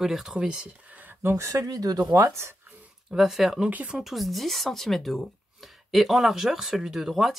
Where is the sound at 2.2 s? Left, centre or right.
Right.